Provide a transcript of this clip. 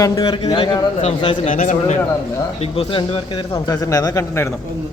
രണ്ടുപേർക്കെതിരെ സംസാരിച്ചിട്ടുണ്ടായിരുന്നു, കണ്ടിട്ടുണ്ടായിരുന്നു. Big boss രണ്ടുപേർക്കെതിരെ സംസാരിച്ചിട്ടുണ്ടായിരുന്നു, കണ്ടിട്ടുണ്ടായിരുന്നു.